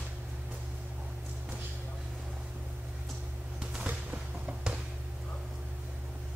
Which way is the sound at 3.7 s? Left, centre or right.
Right.